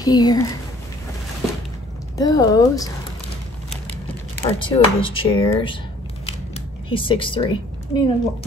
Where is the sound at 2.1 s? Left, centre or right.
Centre.